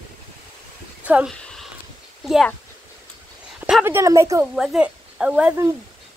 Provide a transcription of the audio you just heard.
So, yeah. I'm probably gonna make 11.